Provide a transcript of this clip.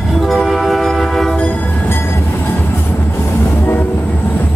(no speech)